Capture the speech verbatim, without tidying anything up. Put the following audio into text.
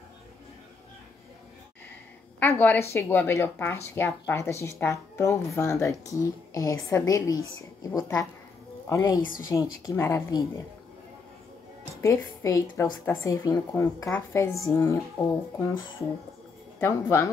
Agora chegou a melhor parte, que é a parte da gente tá provando aqui essa delícia. Eu vou tá... Olha isso, gente, que maravilha. Perfeito pra você tá servindo com um cafezinho ou com um suco. Então, vamos.